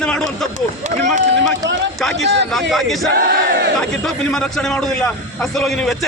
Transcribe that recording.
ಮಾಡುವಂಥದ್ದು. ನಿಮ್ಮ ಕಾಕಿ ಟೋಪಿ ನಿಮ್ಮ ರಕ್ಷಣೆ ಮಾಡುವುದಿಲ್ಲ. ಅಸಲವಾಗಿ ನೀವು.